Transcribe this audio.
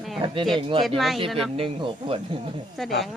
แม่น ที่นี่งวด 7 นี้มันสิเป็น 16 งวดนี้ แสดง